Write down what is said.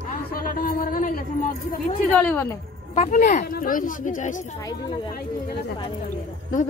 କିଛି ଜଳିବନି ପାପୁନା।